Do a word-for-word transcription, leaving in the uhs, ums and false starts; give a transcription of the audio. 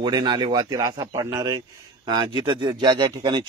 ओढे नाले वाहतील असा पडणार आहे. जिथं ज्या ज्या ठिकाणी.